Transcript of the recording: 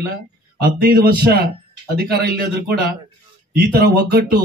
15 ವರ್ಷ ಅಧಿಕಾರ ಇಲ್ಲದೆ ಇದ್ರೂ ಕೂಡ ಈ ತರ ಒಗ್ಗಟ್ಟು.